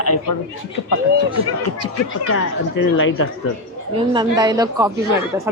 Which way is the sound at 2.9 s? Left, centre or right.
Left.